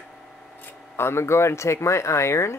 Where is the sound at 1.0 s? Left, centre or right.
Left.